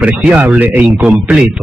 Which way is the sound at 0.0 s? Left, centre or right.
Centre.